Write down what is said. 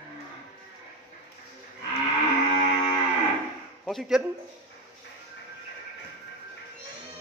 Con số 9.